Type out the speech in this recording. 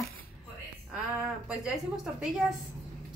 Ah, pues ya hicimos tortillas.